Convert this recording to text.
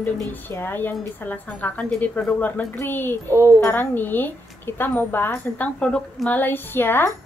Indonesia yang disalah sangkakan jadi produk luar negeri. Oh. Sekarang nih kita mau bahas tentang produk Malaysia.